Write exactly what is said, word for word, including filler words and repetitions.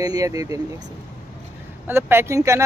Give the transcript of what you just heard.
ले लिया, दे देंगे उसे। मतलब पैकिंग करना।